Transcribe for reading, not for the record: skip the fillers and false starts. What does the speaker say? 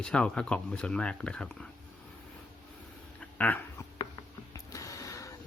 เช่าพระกล่องเป็นส่วนมากนะครับ อ่ะ